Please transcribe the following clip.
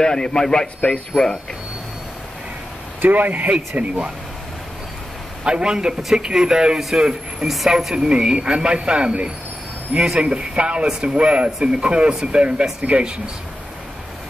Journey of my rights-based work. Do I hate anyone? I wonder, particularly those who have insulted me and my family, using the foulest of words in the course of their investigations.